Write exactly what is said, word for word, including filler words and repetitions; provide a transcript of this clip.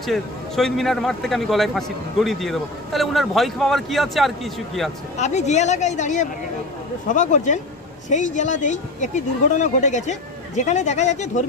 শহীদ মিনার মাঠ থেকে আমি গলায় ফাঁসি দড়ি দিয়ে দেবো, তাহলে ওনার ভয় পাওয়ার কি আছে আর কিছু কি আছে? আপনি যে এলাকায় দাঁড়িয়ে সভা করছেন সেই জেলাতেই একটি দুর্ঘটনা ঘটে গেছে, যেখানে দেখা যাচ্ছে ধর্মীয়।